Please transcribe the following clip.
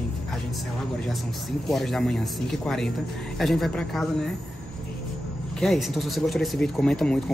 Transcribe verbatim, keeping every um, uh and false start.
A gente saiu agora, já são cinco horas da manhã, cinco e quarenta. A gente vai pra casa, né? Que é isso. Então se você gostou desse vídeo, comenta muito.